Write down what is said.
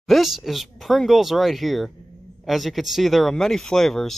This is Pringles right here. As you can see, there are many flavors.